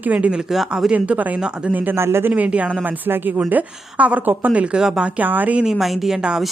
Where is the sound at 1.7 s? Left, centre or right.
Right.